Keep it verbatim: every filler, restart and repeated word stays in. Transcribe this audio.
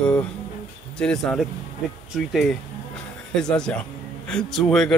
呃，这个啥咧咧水底，彼啥小，煮火。